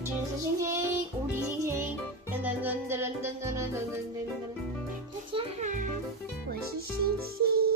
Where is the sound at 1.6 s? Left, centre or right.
Centre.